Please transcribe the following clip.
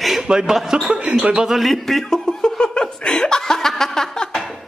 No hay vaso limpio.